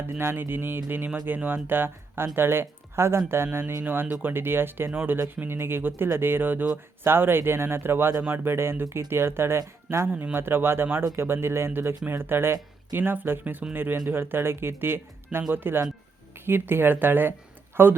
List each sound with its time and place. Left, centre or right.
0.2 s speech: right